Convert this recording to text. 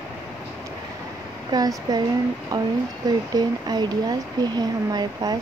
Transparent orange curtain ideas भी हैं हमारे पास।